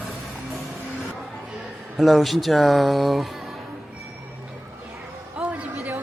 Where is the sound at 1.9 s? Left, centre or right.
Centre.